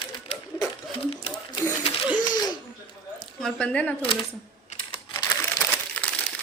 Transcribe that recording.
मला पण दे ना थोडंसं.